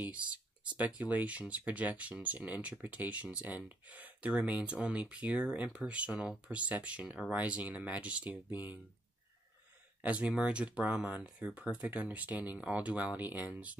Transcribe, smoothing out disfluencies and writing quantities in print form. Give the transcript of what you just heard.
Cease. Speculations, projections, and interpretations end. There remains only pure impersonal perception arising in the majesty of being. As we merge with Brahman through perfect understanding, all duality ends.